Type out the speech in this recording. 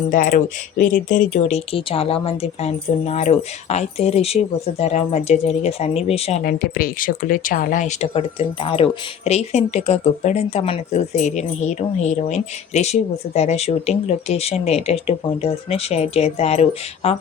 పొందారు. వీరిద్దరి జోడీకి చాలామంది ఫ్యాన్స్ ఉన్నారు. అయితే రిషి వసుధర మధ్య జరిగే సన్నివేశాలంటే ప్రేక్షకులు చాలా ఇష్టపడుతుంటారు. రీసెంట్గా Guppedantha Manasu serial hero heroine Rishi Vasudhara shooting location latest ఫొటోస్ను share చేశారు. ఆ.